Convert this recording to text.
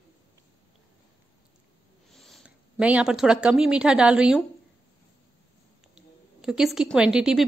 मैं यहाँ पर थोड़ा कम ही मीठा डाल रही हूँ क्योंकि इसकी क्वांटिटी भी